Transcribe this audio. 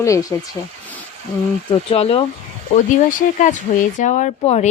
এসেছে। তো চলো, অধিবাসের কাজ হয়ে যাওয়ার পরে।